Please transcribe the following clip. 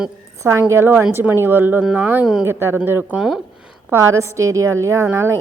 சாயங்காலம் 5 மணி வரலும் தான் இங்கே திறந்துருக்கும். ஃபாரஸ்ட் ஏரியா இல்லையா, அதனால்.